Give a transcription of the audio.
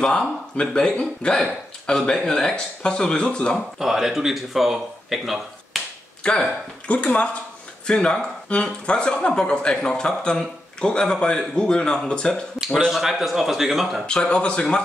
Warm mit Bacon. Geil. Also Bacon und Eggs passt ja sowieso zusammen. Oh, der Dulli TV Eggnog. Geil. Gut gemacht. Vielen Dank. Falls ihr auch mal Bock auf Eggnog habt, dann guckt einfach bei Google nach dem Rezept. Oder schreibt das auf, was wir gemacht haben. Schreibt auf, was wir gemacht